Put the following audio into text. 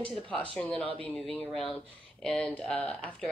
Into the posture, and then I'll be moving around. And after